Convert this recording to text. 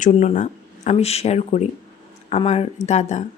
জন্য না, আমি শেয়ার করি। আমার দাদা।